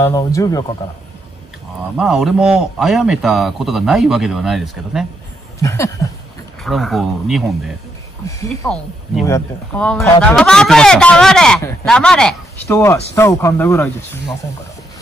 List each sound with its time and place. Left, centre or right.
0.0 s speech: centre
2.0 s speech: centre
5.6 s speech: centre
8.3 s speech: centre